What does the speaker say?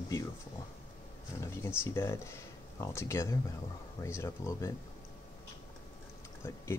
Beautiful. I don't know if you can see that all together, but I'll raise it up a little bit. But it